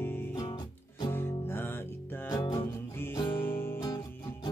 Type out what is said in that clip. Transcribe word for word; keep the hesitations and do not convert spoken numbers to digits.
Na itatanggi.